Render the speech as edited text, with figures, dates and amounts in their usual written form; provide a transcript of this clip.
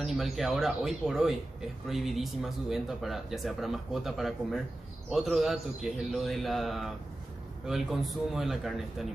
Animal que ahora, hoy por hoy, es prohibidísima su venta, ya sea para mascota, para comer. Otro dato que es lo del consumo de la carne de este animal.